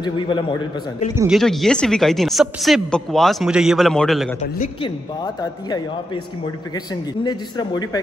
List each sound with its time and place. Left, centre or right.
0.0 s a man's voice: centre
1.1 s a woman's voice: centre
4.4 s a man's voice: left